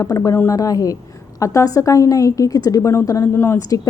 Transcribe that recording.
आपण बनवणार आहे. आता असं काही नाही की खिचडी बनवताना नॉनस्टिक.